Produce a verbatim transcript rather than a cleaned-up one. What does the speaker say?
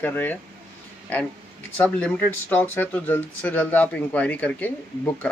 कर रहे हैं। एंड सब लिमिटेड स्टॉक्स है, तो जल्द से जल्द आप इंक्वायरी करके बुक करा।